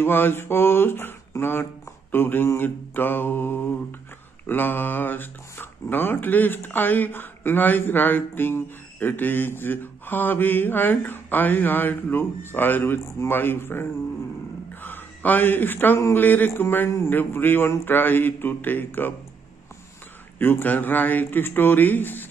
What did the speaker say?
Was forced not to bring it out. Last, not least, I like writing. It is hobby and I like to share with my friend. I strongly recommend everyone try to take up. You can write stories.